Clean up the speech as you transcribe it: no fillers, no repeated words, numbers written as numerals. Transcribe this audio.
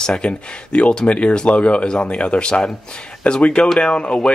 Second, the Ultimate Ears logo is on the other side. As we go down away